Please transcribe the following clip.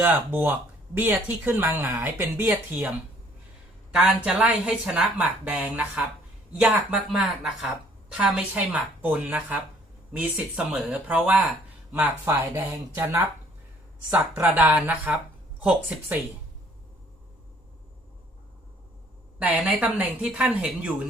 บวกเบี้ยที่ขึ้นมาหงายเป็นเบี้ยเทียม การจะไล่ให้ชนะหมากแดงนะครับ ยากมากๆนะครับ ถ้าไม่ใช่หมากกลนะครับ มีสิทธิ์เสมอ เพราะว่าหมากฝ่ายแดงจะนับ สักกระดานนะครับ 64 แต่ในตำแหน่งที่ท่านเห็นอยู่